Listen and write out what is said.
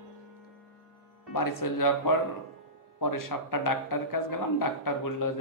বাড়ি চলে যাওয়ার পর পরের সপ্তাহ ডাক্তারের কাছে গেলাম। ডাক্তার বললো।